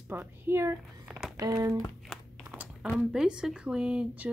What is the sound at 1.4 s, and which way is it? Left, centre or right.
Speech, right.